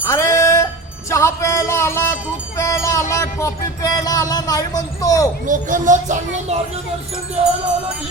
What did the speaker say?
अरे, चहा प्यायला आला, दूध प्यायला आला, कॉफी प्यायला आला नाही म्हणतो. लोकांना चांगलं मार्गदर्शन द्यायला आला.